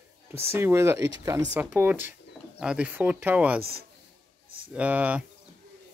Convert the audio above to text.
to see whether it can support the four towers.